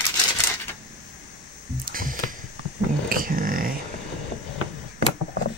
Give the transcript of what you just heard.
Okay.